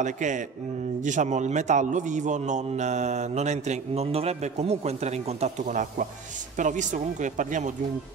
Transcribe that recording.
Che diciamo il metallo vivo non dovrebbe comunque entrare in contatto con acqua, però visto comunque che parliamo di un